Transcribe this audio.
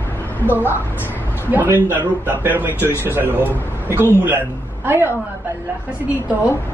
The lot. Maganda rooftop pero may choice ka sa loob. Eh kung umulan. Ay, oo nga pala. Kasi dito,